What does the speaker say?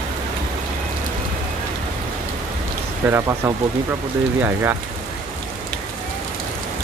Esperar passar um pouquinho para poder viajar.